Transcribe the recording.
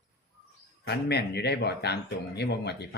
ฝันแม่นอยู่ได้บอกตามตรงนี่บอกงวดที่